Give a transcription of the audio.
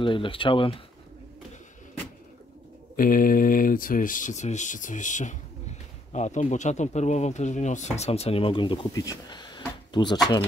Ile chciałem. Co jeszcze, co jeszcze, co jeszcze? A, tą boczatą perłową też wyniosłem. Samca nie mogłem dokupić. Tu zacząłem.